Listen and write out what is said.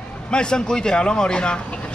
莫算几条，拢予恁啊。